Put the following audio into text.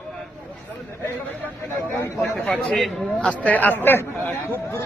দেখতে পাচ্ছি। আস্তে আস্তে। খুব।